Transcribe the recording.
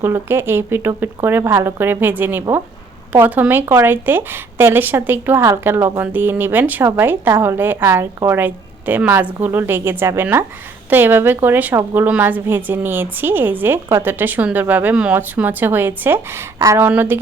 গুলোকে এপিট ওপিট করে ভালো করে ভেজে নিব। প্রথমে কড়াইতে তেলের সাথে একটু হালকা লবণ দিয়ে নেবেন সবাই, তাহলে আর কড়াইতে মাছগুলো লেগে যাবে না। তো এভাবে করে সবগুলো মাছ ভেজে নিয়েছি। এই যে কতটা সুন্দরভাবে মচমচে হয়েছে। আর অন্যদিকে।